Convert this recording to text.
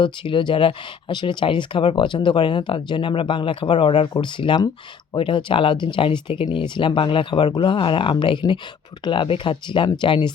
ছিল। যারা আসলে চাইনিজ খাবার পছন্দ করে না তার জন্য আমরা বাংলা খাবার অর্ডার করছিলাম। ওইটা হচ্ছে আলাউদ্দিন চাইনিজ থেকে নিয়েছিলাম বাংলা খাবারগুলো। আর আমরা এখানে ফুড ক্লাবে খাচ্ছিলাম চাইনিজ।